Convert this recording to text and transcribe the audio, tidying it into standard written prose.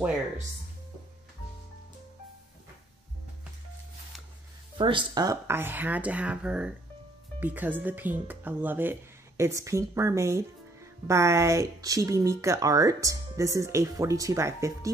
Squares. First up, I had to have her because of the pink. I love it. It's Pink Mermaid by Chibimika Art. This is a 42 by 50.